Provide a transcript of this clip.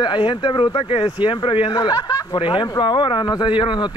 Hay gente bruta que siempre viendo, por ejemplo ahora, no sé si vieron las noticias.